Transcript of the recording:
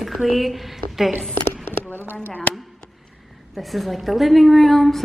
Basically, this is a little rundown. This is like the living room.